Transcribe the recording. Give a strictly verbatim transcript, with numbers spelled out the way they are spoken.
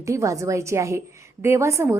वाजवायची आहे. देवासमोर.